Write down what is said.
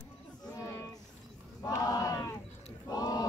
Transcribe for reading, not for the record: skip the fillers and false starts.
6, 5, 4.